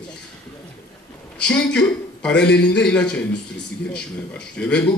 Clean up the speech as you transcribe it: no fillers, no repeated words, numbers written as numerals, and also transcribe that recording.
Çünkü paralelinde ilaç endüstrisi gelişmeye başlıyor ve bu